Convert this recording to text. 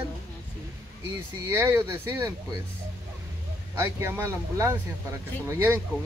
Y si ellos deciden, pues hay que llamar a la ambulancia para que se lo lleven con